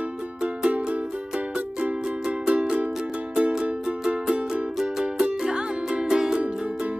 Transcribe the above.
Come and open